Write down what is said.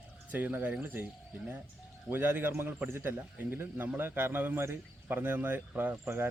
ചെയ്യുന്ന കാര്യങ്ങൾ ചെയ്യും. പിന്നെ പൂജാതി കർമ്മങ്ങൾ പഠിച്ചിട്ടല്ല എങ്കിലും നമ്മളെ കാരണവന്മാർ പറഞ്ഞു തന്ന പ്രകാരം.